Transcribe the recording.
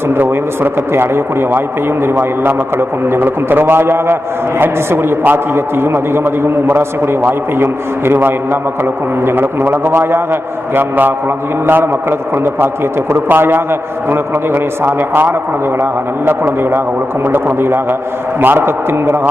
சென்ற உயர்ந்த சுரக்கத்தை அடையக்கூடிய வாய்ப்பையும் நிறைவாய் எல்லா மக்களுக்கும் எங்களுக்கும் தருவாயாக. ஹஜ் செய்யக்கூடிய பாக்கியத்தையும் அதிகம் அதிகம் உம்ரா செய்யக்கூடிய வாய்ப்பையும் இறைவா எல்லா மக்களுக்கும் எங்களுக்கும் வழங்குவாயாக. யா அல்லாஹ், குழந்தை இல்லாத மக்களுக்கு குழந்தை பாக்கியத்தை கொடுப்பாயாக. உங்களுடைய குழந்தைகளை சாலிஹான குழந்தைகளாக, நல்ல குழந்தைகளாக, ஒழுக்கமுள்ள குழந்தைகளாக, மார்க்கத்தின்.